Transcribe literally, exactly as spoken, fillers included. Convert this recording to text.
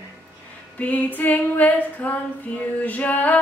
Beating with confusion.